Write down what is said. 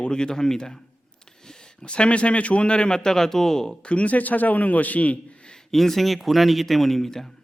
오르기도 합니다. 삶을 살며 좋은 날을 맞다가도 금세 찾아오는 것이 인생의 고난이기 때문입니다.